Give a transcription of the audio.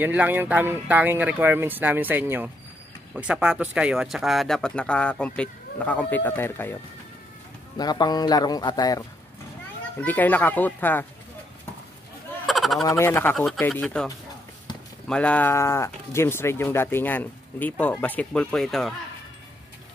Yun lang yung tanging requirements namin sa inyo. Magsapatos kayo at saka dapat naka-complete attire kayo. Nakapanglarong attire. Hindi kayo naka-coat ha. Baka mamaya naka-coat kayo dito. Mala James Reid yung datingan. Hindi po, basketball po ito.